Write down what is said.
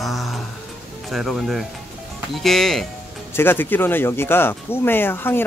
자, 여러분들, 이게 제가 듣기로는 여기가 꿈의 항이라고.